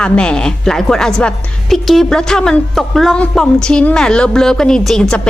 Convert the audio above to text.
แหมหลายคนอาจจะแบบพี่กิฟต์แล้วถ้ามันตกล่องป่องชิ้นแหม love love กันจริงๆจะเป็น